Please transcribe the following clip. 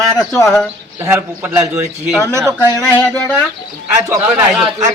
મારે ચો હે? તાર પોપટલાલ જોડે છીએ. તમે તો કઈના હેડેડા. આ ચોપડો નાખી દો. આ.